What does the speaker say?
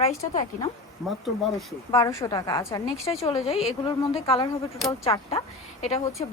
প্রাইসটা তো একই না? মাত্র 1200। 1200 টাকা। আচ্ছা, নেক্সটে চলে যাই। এগুলোর মধ্যে কালার হবে টোটাল 4টা। এটা হচ্ছে।